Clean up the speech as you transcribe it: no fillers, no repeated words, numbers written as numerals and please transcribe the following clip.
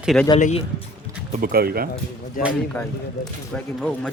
રજા લઈએ. તબકાવી કા? બાકી બહુ.